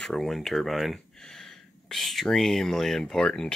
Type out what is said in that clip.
For a wind turbine. Extremely important.